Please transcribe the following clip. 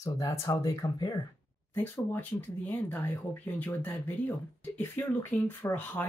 So that's how they compare. Thanks for watching to the end. I hope you enjoyed that video. If you're looking for a high